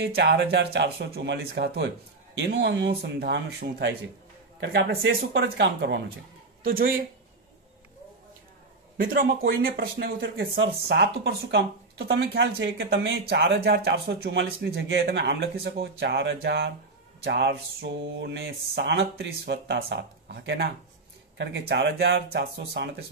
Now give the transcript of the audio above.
4444 ઘાત હોય એનું અનુસંધાન શું થાય છે? કારણ કે આપણે શેષ ઉપર જ કામ કરવાનું છે. તો જોઈએ મિત્રો, આમાં કોઈને પ્રશ્ન એવો થયો કે સર, 7 ઉપર શું કામ? તો તમે ખ્યાલ છે કે તમે 4444ની જગ્યાએ તમે આમ લખી શકો, 4437 વત્તા 7. હા કે ના? કારણ કે 4437.